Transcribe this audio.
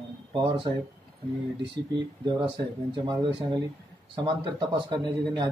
पवार साहेब आणि DCP Devraj साहेब यांच्या मार्गदर्शनाखाली समांतर तपास करण्याचे त्यांनी.